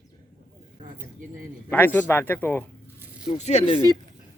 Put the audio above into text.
หลายสุดบาทจักโต ลูกเสี้ยนเลยนี่